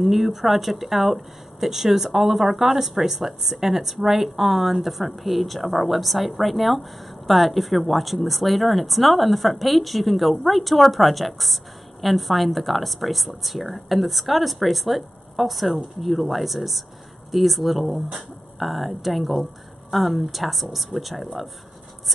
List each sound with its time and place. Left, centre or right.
0.0 s speech: centre